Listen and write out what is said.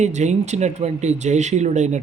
జయించినటువంటి జయశీలుడైన.